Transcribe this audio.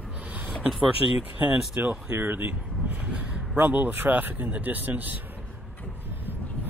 Unfortunately, you can still hear the rumble of traffic in the distance.